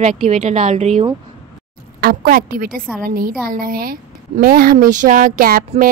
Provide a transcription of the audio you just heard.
Activator डाल रही हूँ। आपको एक्टिवेटर सारा नहीं डालना है। मैं हमेशा कैप में